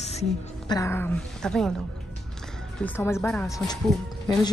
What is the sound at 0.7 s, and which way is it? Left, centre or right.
Speech, centre.